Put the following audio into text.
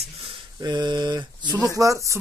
Suluklar.